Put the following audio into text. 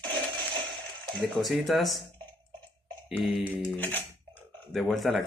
De cositas. Y de vuelta a la